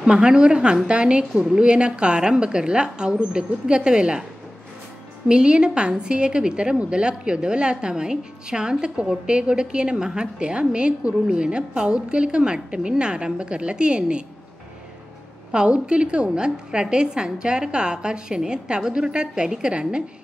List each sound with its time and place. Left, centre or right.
0.0 s a woman's voice: centre
1.3 s a woman's voice: centre
1.6 s a woman's voice: right
5.3 s a woman's voice: centre
15.5 s a woman's voice: centre